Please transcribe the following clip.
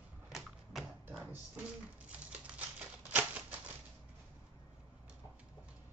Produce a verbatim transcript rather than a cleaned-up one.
Matt D'Agostini.